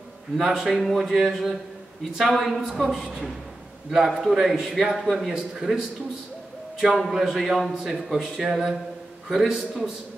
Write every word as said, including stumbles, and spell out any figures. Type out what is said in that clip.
Naszej młodzieży i całej ludzkości, dla której światłem jest Chrystus, ciągle żyjący w Kościele, Chrystus.